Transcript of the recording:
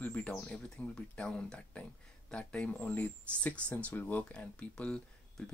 Will be down, everything will be down that time. That time only sixth sense will work and people will be.